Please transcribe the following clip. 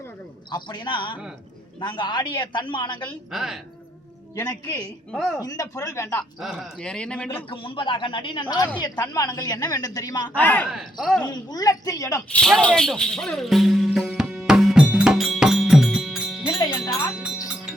அப்படின்னா நாங்க ஆடிய தன்மானங்கள் எனக்கு இந்த பொருள் வேண்டாம். வேற என்ன வேண்டும்? உங்களுக்கு முன்பதாக நடின நாட்டிய தன்மானங்கள் என்ன வேண்டும் தெரியுமா? உன் உள்ளத்தில் இடம் வேண்டும். இல்லை என்றால்.